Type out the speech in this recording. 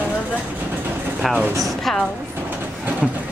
Pals. Pals.